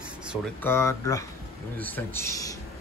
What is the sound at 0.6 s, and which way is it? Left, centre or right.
Speech, centre.